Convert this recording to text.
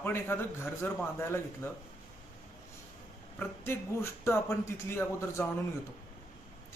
आपण एखादं घर जर बांधायला घेतलं, प्रत्येक गोष्ट आपण तिथली अगोदर जाणून घेतो.